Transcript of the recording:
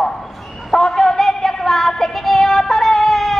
東京電力は責任を取れ。